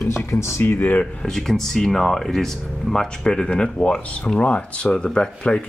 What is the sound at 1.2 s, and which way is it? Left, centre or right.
Speech, centre.